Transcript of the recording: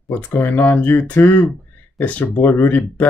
What's going on, YouTube? It's your boy Rudy back.